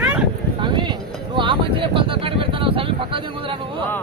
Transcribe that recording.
స్వామి, నువ్వు ఆ మంచి కొలత కాడి పెడతావు స్వామి, పక్క దిగుదురా నువ్వు.